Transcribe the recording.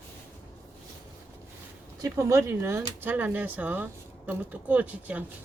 지퍼 머리는 잘라내서 너무 두꺼워지지 않게.